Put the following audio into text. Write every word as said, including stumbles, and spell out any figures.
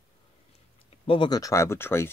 But we're gonna try with Tracy.